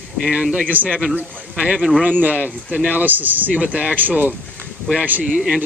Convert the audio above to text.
And I guess I haven't run the analysis to see what we actually ended.